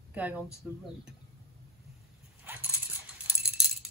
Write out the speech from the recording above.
Going onto the rope.